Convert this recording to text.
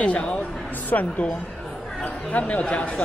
想要蒜多，它没有加蒜。